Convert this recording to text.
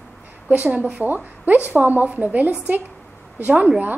Question number 4. Which form of novelistic genre